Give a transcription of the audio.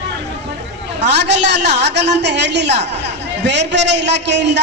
ಆಗಲ್ಲ ಅಲ್ಲ, ಆಗಲ್ಲ ಅಂತ ಹೇಳಲಿಲ್ಲ. ಬೇರೆ ಬೇರೆ ಇಲಾಖೆಯಿಂದ.